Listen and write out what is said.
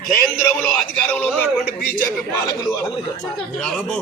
కేంద్రంలో అధికారంలో ఉన్నటువంటి బీజేపీ పాలకులు.